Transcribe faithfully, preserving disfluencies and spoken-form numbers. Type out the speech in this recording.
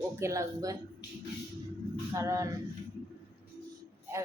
ওকে লাগবে, কারণ।